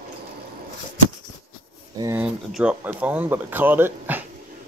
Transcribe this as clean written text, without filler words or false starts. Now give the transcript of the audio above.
And I dropped my phone, but I caught it.